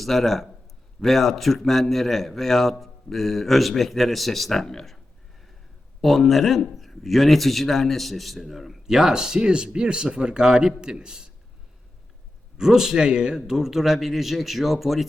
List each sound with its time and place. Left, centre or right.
0.0 s speech: centre
6.0 s speech: centre
12.5 s speech: centre